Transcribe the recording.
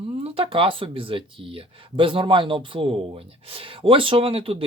Ну, така собі затія. Без нормального обслуговування. Ось що вони туди.